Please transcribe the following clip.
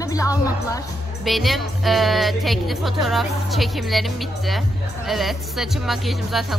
Bile almadılar. Benim tekli fotoğraf çekimlerim bitti. Evet, saçım makyajım zaten.